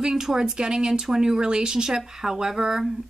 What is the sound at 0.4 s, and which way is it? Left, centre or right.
Speech, right.